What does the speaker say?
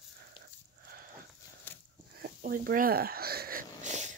Like, bruh.